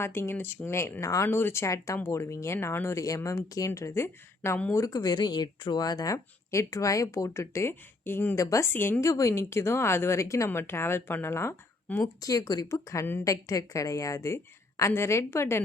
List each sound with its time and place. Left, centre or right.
0.0 s a woman's voice: left
1.6 s a woman's voice: left
3.8 s a woman's voice: left
4.7 s speech: left
6.5 s a woman's voice: left
8.4 s a woman's voice: left
8.7 s a woman's voice: left
9.0 s a woman's voice: left
9.3 s a woman's voice: left
10.5 s a woman's voice: left
12.2 s a woman's voice: left